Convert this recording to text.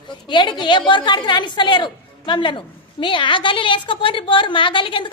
ఏడికి ఏ బోరు కాడికి రానిస్తలేరు మమ్మలను. మీ ఆ గల్లీలో వేసుకోపోండి బోరు, మా గల్లీకి ఎందుకు?